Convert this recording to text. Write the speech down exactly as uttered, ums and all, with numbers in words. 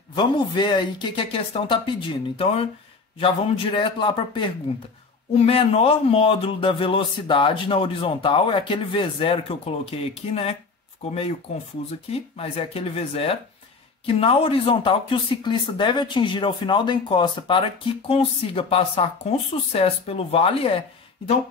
Vamos ver aí o que que a questão está pedindo. Então, já vamos direto lá para a pergunta. O menor módulo da velocidade na horizontal é aquele V zero que eu coloquei aqui, né? Ficou meio confuso aqui, mas é aquele V zero, que na horizontal que o ciclista deve atingir ao final da encosta para que consiga passar com sucesso pelo vale é. Então,